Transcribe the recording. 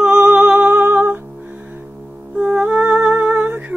Black.